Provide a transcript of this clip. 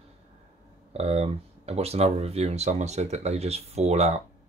I watched another review and someone said that they just fall out.